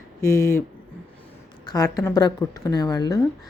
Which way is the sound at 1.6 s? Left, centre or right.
Centre.